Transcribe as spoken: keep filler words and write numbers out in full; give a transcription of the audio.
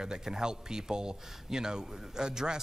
That can help people, you know, address.